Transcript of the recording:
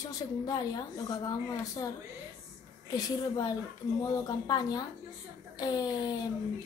Secundaria, lo que acabamos de hacer, que sirve para el modo campaña.